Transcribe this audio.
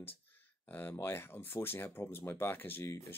I unfortunately had problems with my back, as you